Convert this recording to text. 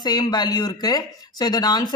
Same value இருக்குது. So இதோட answer.